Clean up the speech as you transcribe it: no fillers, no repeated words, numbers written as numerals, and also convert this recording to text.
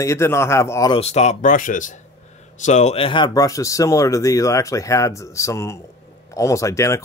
It did not have AutoStop brushes. So it had brushes similar to these. I actually had some almost identical.